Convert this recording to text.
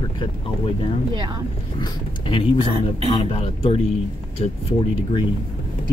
Cut all the way down. Yeah. And he was on about a 30 to 40 degree.